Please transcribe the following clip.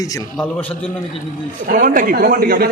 ভালোবাসার জন্য আমি কিডনি দিয়েছি। প্রমাণটা কি? প্রমাণটা কি? আপনি?